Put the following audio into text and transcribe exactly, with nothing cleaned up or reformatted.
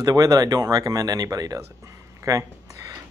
The way that I don't recommend anybody does it, okay?